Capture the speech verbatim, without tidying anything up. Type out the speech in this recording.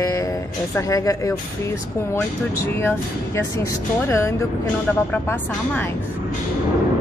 É, essa rega eu fiz com oito dias e assim, estourando, porque não dava pra passar mais.